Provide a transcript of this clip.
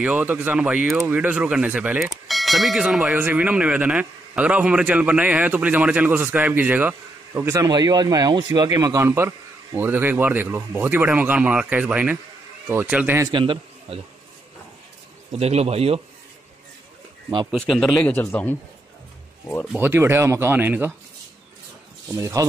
तो किसान भाइयों, वीडियो शुरू करने से पहले सभी किसान भाइयों से विनम्र निवेदन है, अगर आप हमारे चैनल पर नए हैं तो प्लीज़ हमारे चैनल को सब्सक्राइब कीजिएगा। तो किसान भाइयों, आज मैं आया हूँ शिवा के मकान पर और देखो एक बार देख लो, बहुत ही बढ़िया मकान बना रखा है इस भाई ने। तो चलते हैं इसके अंदर, आजा। तो देख लो भाइयों, मैं आपको इसके अंदर लेके चलता हूँ और बहुत ही बढ़िया मकान है इनका। तो मैं दिखा दूँ।